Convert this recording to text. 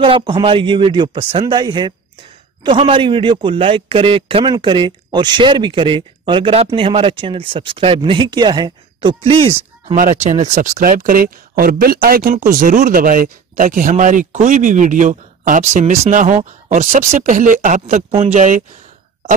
अगर आपको हमारी ये वीडियो पसंद आई है तो हमारी वीडियो को लाइक करें, कमेंट करें और शेयर भी करें। और अगर आपने हमारा चैनल सब्सक्राइब नहीं किया है तो प्लीज़ हमारा चैनल सब्सक्राइब करें और बेल आइकन को ज़रूर दबाएं ताकि हमारी कोई भी वीडियो आपसे मिस ना हो और सबसे पहले आप तक पहुंच जाए।